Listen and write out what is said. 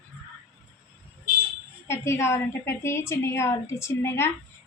పెద్దవి కావాలంటే పెద్దవి, చిన్నవి కావాలంటే చిన్నగా.